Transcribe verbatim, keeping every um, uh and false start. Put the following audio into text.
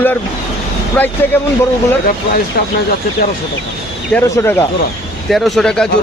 প্রাইসটা কেমন বড়গুলোর? এটা প্রাইসটা আপনার যাচ্ছে তেরোশো টাকা। তেরোশো টাকা। জোড়া। তেরোশো টাকা। জোড়া।